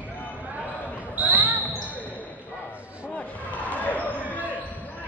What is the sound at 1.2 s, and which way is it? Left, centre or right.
Basketball bounce, right.